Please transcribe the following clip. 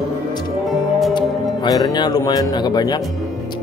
Airnya lumayan agak banyak.